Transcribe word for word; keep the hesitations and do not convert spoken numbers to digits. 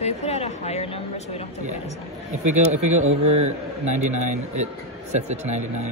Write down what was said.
We put out a higher number so we don't have to Yeah. wait a second. If we go if we go over ninety-nine, it sets it to ninety-nine.